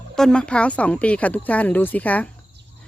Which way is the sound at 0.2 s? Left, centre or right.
Centre.